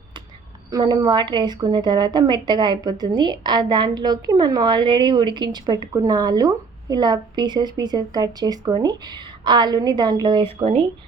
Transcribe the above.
మనం వాటర్ వేసుకున్న తర్వాత మెత్తగా అయిపోతుంది. దాంట్లోకి మనం ఆల్రెడీ ఉడికించి పెట్టుకున్న ఆలు ఇలా pieces pieces cut చేసుకొని ఆలుని దాంట్లో వేసుకొని.